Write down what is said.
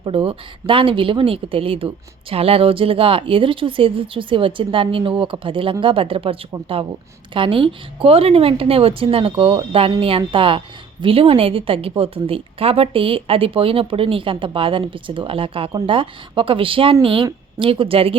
అప్పుడు దాని విలువ నీకు తెలీదు. చాలా రోజులుగా ఎదురు చూసి ఎదురు చూసి వచ్చిన దాన్ని నువ్వు ఒక పదిలంగా భద్రపరుచుకుంటావు. కానీ కోరిన వెంటనే వచ్చిందనుకో, దానిని అంత విలువ అనేది తగ్గిపోతుంది. కాబట్టి అది పోయినప్పుడు నీకు అంత బాధ అనిపించదు. అలా కాకుండా ఒక విషయాన్ని నీకు జరిగి.